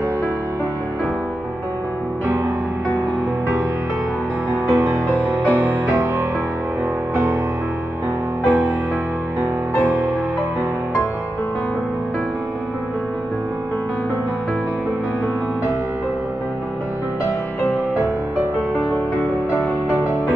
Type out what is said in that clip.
(no speech)